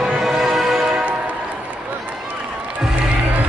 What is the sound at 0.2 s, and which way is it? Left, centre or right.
Music, centre.